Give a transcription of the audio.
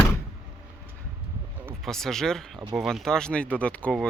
Пасажир або вантажний додатково.